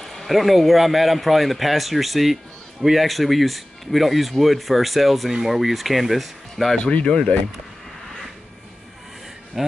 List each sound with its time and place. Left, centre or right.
0.0 s speech: centre
6.8 s speech: left
9.6 s speech: centre